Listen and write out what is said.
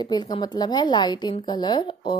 पेल का मतलब है light in colour.